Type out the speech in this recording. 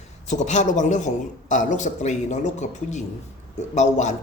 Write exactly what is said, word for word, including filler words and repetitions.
สุขภาพระวังเรื่องของโรคสตรีเนาะโรคกับผู้หญิง เบาหวาน